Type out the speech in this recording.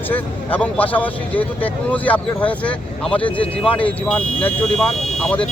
এবং পাশাপাশি যেহেতু টেকনোলজি আপডেট হয়েছে, আমাদের যে ডিমান্ড, এই ডিমান্ড ন্যায্য ডিমান্ড আমাদের।